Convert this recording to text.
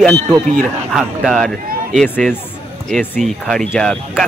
ট্রফির হাকদার SSAC Kharija.